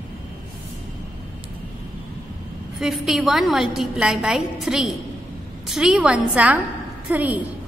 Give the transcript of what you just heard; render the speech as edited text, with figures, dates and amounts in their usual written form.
51 multiply by 3. 3 ones are 3.